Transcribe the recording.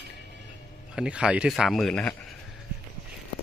คันนี้ขายอยู่ที่30,000นะฮะ